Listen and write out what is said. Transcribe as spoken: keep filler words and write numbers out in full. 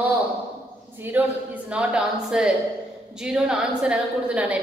Zero is not answer. జీరోని answer అనకూడదు నాన్న.